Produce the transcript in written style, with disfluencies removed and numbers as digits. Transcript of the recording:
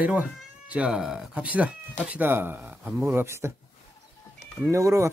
이리 와. 자, 갑시다. 갑시다. 밥 먹으러 갑시다. 밥 먹으러 갑시다.